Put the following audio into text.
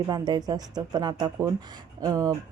बांधायचं असतं, पण आता कोण.